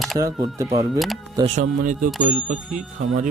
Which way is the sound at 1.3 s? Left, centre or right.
Right.